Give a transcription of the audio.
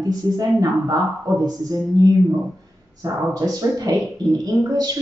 This is a number or this is a numeral. So I'll just repeat, in English.